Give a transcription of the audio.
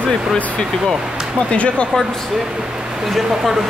Aí pra ver se fica igual. Mano, tem dia que eu acordo seco, tem dia que eu acordo.